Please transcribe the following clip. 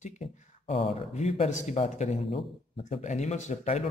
ठीक है। और विविपेरस की बात करें हम लोग, मतलब एनिमल्स रेप्टाइल और